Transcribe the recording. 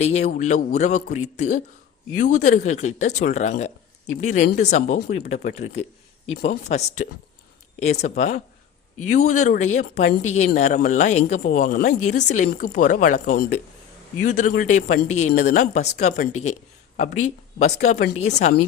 இடையே உள்ள உறவை குறித்து யூதர்கள்கிட்ட சொல்கிறாங்க. இப்படி ரெண்டு சம்பவம் குறிப்பிடப்பட்டிருக்கு. இப்போ ஃபஸ்ட்டு ஏசப்பா யூதருடைய பண்டிகை நேரமெல்லாம் எங்கே போவாங்கன்னா எருசலேமுக்கு போகிற வழக்கம் உண்டு. யூதர்களுடைய பண்டிகை என்னதுன்னா பஸ்கா பண்டிகை. அப்படி பஸ்கா பண்டிகை.